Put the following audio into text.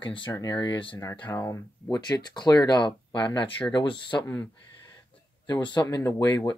In certain areas in our town, which it's cleared up, but I'm not sure. There was something in the way.